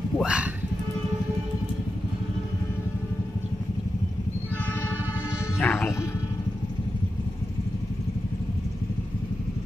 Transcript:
Wah. Nyala.